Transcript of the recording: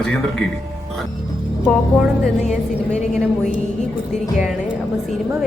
Rajendran KV. പോപ്കോണും തിന്ന് ഞാൻ സിനിമയിൽ ഇങ്ങനെ മുഴുകി കുത്തിരിക്കുകയാണ്. അപ്പോൾ സിനിമ.